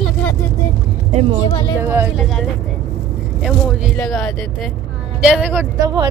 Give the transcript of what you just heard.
लगा देते, इमोजी लगा देते, इमोजी लगा देते। जैसे कुत्ता बहुत।